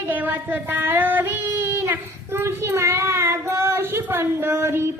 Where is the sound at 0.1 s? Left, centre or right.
Right.